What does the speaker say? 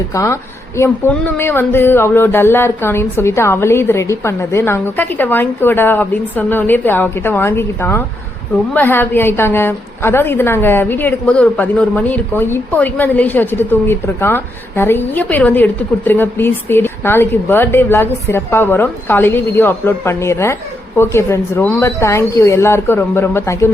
இருக்கான். என் பொண்ணுமே வந்து அவ்வளோ டல்லா இருக்கானேன்னு சொல்லிட்டு அவளே இது ரெடி பண்ணது. நாங்க அக்கா கிட்ட வாங்கிக்கோடா அப்படின்னு சொன்ன உடனே போய் அவகிட்ட வாங்கிக்கிட்டான். ரொம்ப ஹாப்பி ஆயிட்டாங்க. அதாவது இது நாங்க வீடியோ எடுக்கும்போது ஒரு 11 மணி இருக்கும். இப்போ வரைக்குமே அந்த லேஷை வச்சுட்டு தூங்கிட்டு இருக்கான். நிறைய பேர் வந்து எடுத்து கொடுத்துருங்க ப்ளீஸ் தேடி. நாளைக்கு பர்த்டே விளாக் சிறப்பா வரும். காலையிலேயே வீடியோ அப்லோட் பண்ணிடுறேன். ஓகே ஃப்ரெண்ட்ஸ், ரொம்ப thank you எல்லாருக்கும், ரொம்ப ரொம்ப thank you.